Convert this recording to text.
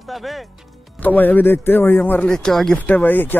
तो भाई अभी देखते हैं भाई हमारे लिए क्या गिफ्ट है भाई, क्या।